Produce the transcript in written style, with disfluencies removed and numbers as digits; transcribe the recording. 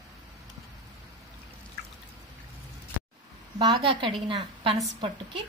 బాగా కడిగిన పనసపొట్టుకి.